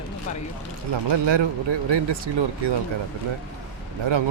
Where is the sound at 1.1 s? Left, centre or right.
Right.